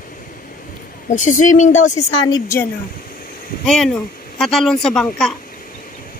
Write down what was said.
Magsiswimming daw si Sanib dyan, oh. Ayan, oh. Tatalon sa bangka.